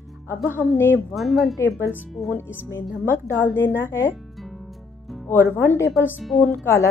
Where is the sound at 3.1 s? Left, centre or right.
Left.